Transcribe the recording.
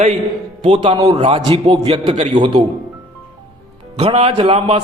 લઈ પોતાનો રાજીપો વ્યક્ત કર્યો હતો. ઘણા જ લાંબા.